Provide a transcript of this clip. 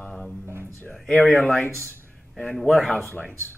area lights, and warehouse lights.